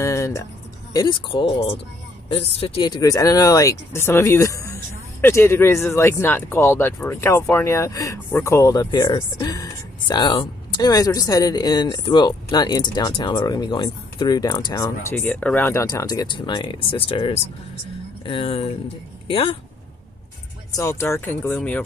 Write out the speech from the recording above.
And it is cold. It is 58 degrees. I don't know, like, some of you, 58 degrees is like not cold, but for California, we're cold up here. So anyways, we're just headed in, well, not into downtown, but we're going to be going through downtown to get around downtown to get to my sister's. And yeah, it's all dark and gloomy over.